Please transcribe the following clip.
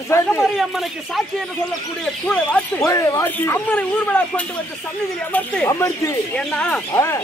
மகமாரி அம்மனுக்கு சாட்சி என்று சொல்லக்கூடிய கூழை வார்த்து அம்மனை ஊர்வலா கொண்டு வந்து சந்நிதியில் அமர்த்தி ஏன்னா.